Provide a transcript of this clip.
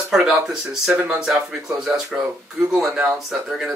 Best part about this is 7 months after we closed escrow, Google announced that they're going to